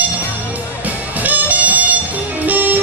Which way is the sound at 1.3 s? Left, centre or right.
Right.